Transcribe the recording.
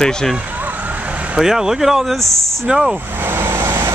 Station. But yeah, look at all this snow.